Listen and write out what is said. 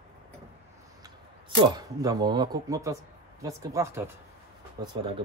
So, und dann wollen wir mal gucken, ob das was gebracht hat, was wir da gemacht haben.